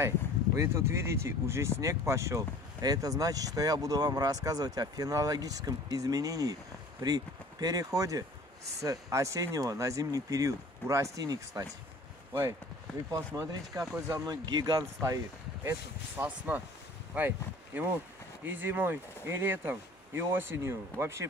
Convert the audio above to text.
Вы тут видите, уже снег пошел. Это значит, что я буду вам рассказывать о фенологическом изменении при переходе с осеннего на зимний период. У растений, кстати. Ой, вы посмотрите, какой за мной гигант стоит. Это сосна. Ой, ему и зимой, и летом, и осенью. Вообще.